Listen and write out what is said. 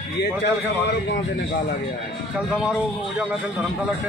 ये चल समारोह कहाँ से निकाला गया है? चल समारोह ओझा मैथिल धर्मशाला।